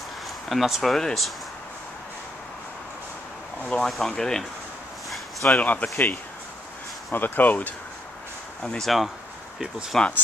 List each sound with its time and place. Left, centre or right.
0.5 s speech: centre
3.6 s speech: centre
3.9 s speech: centre
5.5 s speech: left
8.6 s speech: centre
9.9 s speech: centre